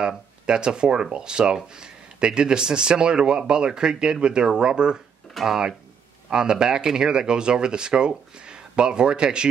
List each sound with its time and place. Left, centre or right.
0.5 s speech: right
5.3 s speech: centre
6.3 s speech: centre